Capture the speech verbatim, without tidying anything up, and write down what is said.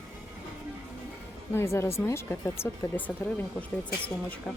Ну і зараз знижка п'ятсот п'ятдесят гривень коштує ця сумочка.